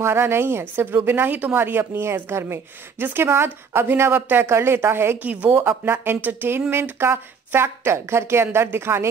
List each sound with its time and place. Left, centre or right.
0.0 s speech: right